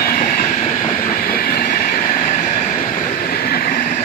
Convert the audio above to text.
(no speech)